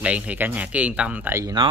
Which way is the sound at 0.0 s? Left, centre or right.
Centre.